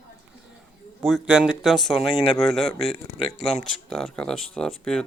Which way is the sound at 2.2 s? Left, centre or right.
Centre.